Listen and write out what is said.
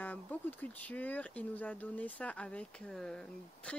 Beaucoup de culture, il nous a donné ça avec un très